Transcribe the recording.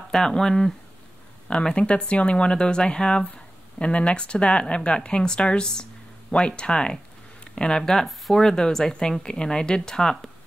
That one, I think that's the only one of those I have. And then next to that, I've got Khang Starr's White Tie. And I've got 4 of those, I think, and I did top.